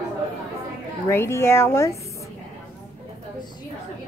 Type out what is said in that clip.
Radialis.